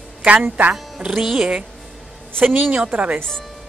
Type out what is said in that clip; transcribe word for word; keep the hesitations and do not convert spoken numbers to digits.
Canta, ríe, sé niño otra vez.